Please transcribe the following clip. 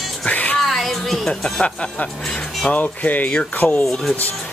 Hi, Okay, you're cold. It's